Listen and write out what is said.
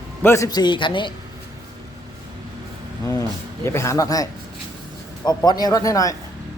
เบอร์14คันนี้ เดี๋ยวไปหาน็อตให้ ออกปอนเอียงรถให้หน่อย